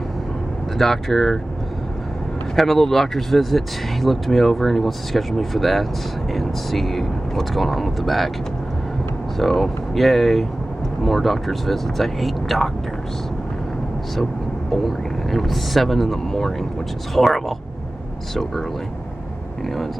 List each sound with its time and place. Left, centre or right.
0.7 s speech: centre
2.5 s speech: centre
9.4 s speech: centre
14.7 s speech: centre